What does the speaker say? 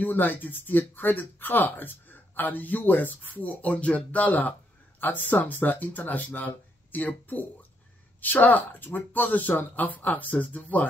United States credit cards and US $400 at Sangster International Airport. Charged with possession of access device.